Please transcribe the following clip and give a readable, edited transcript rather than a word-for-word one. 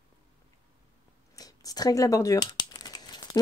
Petite règle à bordure.